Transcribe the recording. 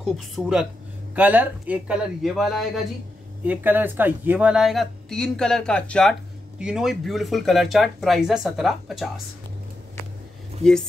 खूबसूरत कलर, एक कलर ये वाला आएगा जी, एक कलर इसका ये वाला आएगा, तीन कलर का चार्ट, तीनों ही beautiful colour chart. Price है 1750। ये।